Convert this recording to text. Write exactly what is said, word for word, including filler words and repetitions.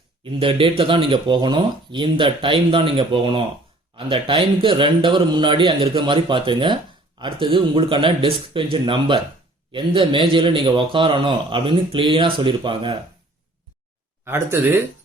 இந்த டேட்டில் தான் நீங்கள் போகணும், இந்த டைம் தான் நீங்கள் போகணும். அந்த டைமுக்கு ரெண்டு ஹவர் முன்னாடி அங்கே இருக்கிற மாதிரி பார்த்துங்க. அடுத்தது உங்களுக்கான desk bench number, எந்த மேஜையில் நீங்கள் உக்காரணும் அப்படின்னு க்ளீனாக சொல்லியிருப்பாங்க. அடுத்தது.